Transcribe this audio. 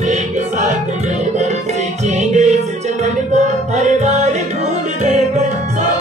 एक साथ मिलकर सींचेंगे इस चमन को, हर बार फूल देकर।